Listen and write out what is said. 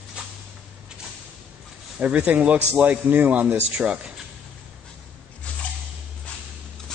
Everything looks like new on this truck.